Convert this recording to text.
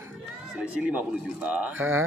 Selisih 50 juta.